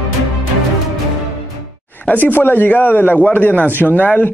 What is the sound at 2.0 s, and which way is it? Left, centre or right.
A man's voice, left.